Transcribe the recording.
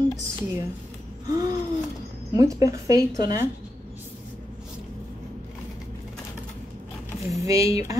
Gente, muito perfeito, né? Veio.